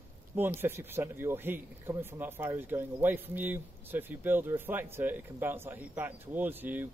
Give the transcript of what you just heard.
More than 50% of your heat coming from that fire is going away from you. So if you build a reflector, it can bounce that heat back towards you.